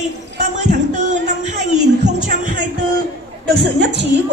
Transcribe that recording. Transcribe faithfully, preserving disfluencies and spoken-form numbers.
ba mươi tháng tư năm hai nghìn không trăm hai mươi tư, được sự nhất trí của